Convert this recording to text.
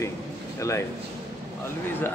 Alive. Always.